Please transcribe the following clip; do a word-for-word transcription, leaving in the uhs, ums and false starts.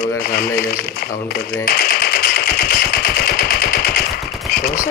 वगैरह सामने जैसे राउंड कर रहे हैं। कौन सा?